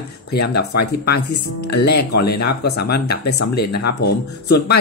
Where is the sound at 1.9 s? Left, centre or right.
Left.